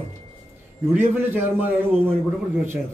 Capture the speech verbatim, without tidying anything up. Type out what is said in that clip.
U D എഫിന്റെ ചെയർമാനാണ് ബഹുമാനപ്പെട്ട പ്രതിപക്ഷ നേതാവ്.